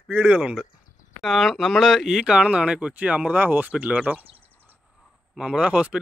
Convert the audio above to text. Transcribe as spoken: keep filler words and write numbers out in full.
വീടുകളുണ്ട്. നമ്മൾ ഈ കാണുന്നതാണ് കൊച്ചി അമൃത ഹോസ്പിറ്റൽ കേട്ടോ. അമൃത ഹോസ്പിറ്റൽ.